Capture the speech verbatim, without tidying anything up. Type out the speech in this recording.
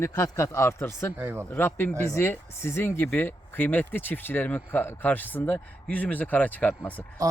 Kat kat artırsın. Eyvallah. Rabbim bizi sizin gibi kıymetli çiftçilerimin ka- karşısında yüzümüzü kara çıkartmasın.